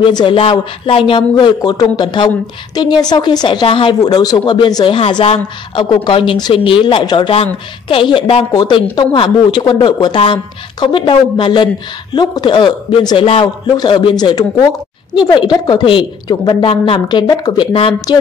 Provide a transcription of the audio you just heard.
Biên giới Lào là nhóm người của Trung Tuấn Thông. Tuy nhiên, sau khi xảy ra hai vụ đấu súng ở biên giới Hà Giang, ông cũng có những suy nghĩ lại rõ ràng, kẻ hiện đang cố tình tung hỏa mù cho quân đội của ta. Không biết đâu mà lần, lúc thì ở biên giới Lào, lúc thì ở biên giới Trung Quốc. Như vậy rất có thể chúng vẫn đang nằm trên đất của Việt Nam, chưa.